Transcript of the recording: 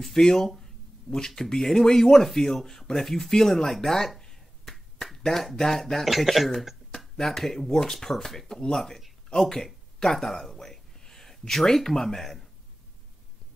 Feel, which could be any way you want to feel, but if you feeling like that, that picture, that works perfect. Love it. Okay, got that out of the way. Drake, my man.